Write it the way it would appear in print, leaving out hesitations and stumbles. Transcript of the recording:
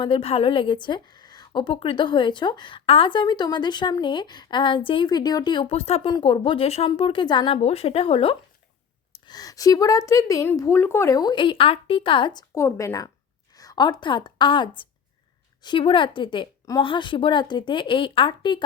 তোমাদের ভালো লেগেছে, উপকৃত হয়েছ। আজ আমি তোমাদের সামনে যেই ভিডিওটি উপস্থাপন করব, যে সম্পর্কে জানাবো, সেটা হলো শিবরাত্রির দিন ভুল করেও এই ৮টি কাজ করবে না। অর্থাৎ আজ শিবরাত্রিতে, মহাশিবরাত্রিতে এই ৮টি।